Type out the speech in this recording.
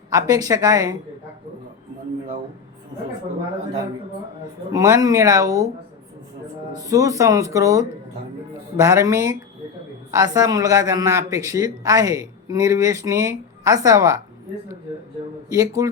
अपेक्षा काय आहे? मनमिळाऊ, सुसंस्कृत आणि धार्मिक. मन मिळाऊ, सुसंस्कृत, धार्मिक. धार्मिक असा मुलगा त्यांना अपेक्षित आहे. निर्व्यसनी असावा. एकुल.